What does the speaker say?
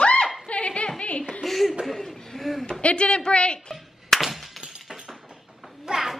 It hit me. It didn't break. Wow.